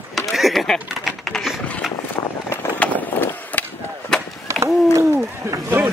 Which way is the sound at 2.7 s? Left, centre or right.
Left.